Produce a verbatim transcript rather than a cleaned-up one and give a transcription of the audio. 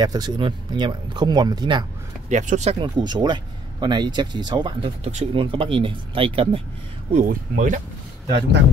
Đẹp thực sự luôn anh em ạ, không mòn một tí nào, đẹp xuất sắc luôn. Củ số này, con này chắc chỉ sáu vạn thôi, thực sự luôn. Các bác nhìn này, tay cầm này, ui ôi mới lắm. Giờ chúng ta.